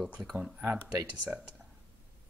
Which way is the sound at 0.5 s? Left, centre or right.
Right.